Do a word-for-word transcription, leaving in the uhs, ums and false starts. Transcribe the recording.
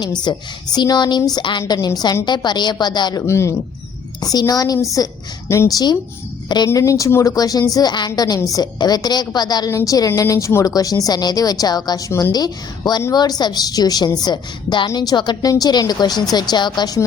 Synonyms, antonyms అంటే పర్యాయపదాలు. Synonyms నుంచి రెండు నుంచి మూడు క్వశ్చన్స్, యాంటోనిమ్స్ వ్యతిరేక పదాల నుంచి రెండు నుంచి మూడు క్వశ్చన్స్ అనేది వచ్చే అవకాశం ఉంది. One word substitutions, దాని నుంచి ఒకటి నుంచి రెండు క్వశ్చన్స్ వచ్చే అవకాశం.